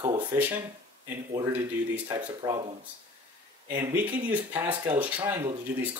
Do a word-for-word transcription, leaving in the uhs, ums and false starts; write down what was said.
Coefficient in order to do these types of problems. And we can use Pascal's triangle to do these.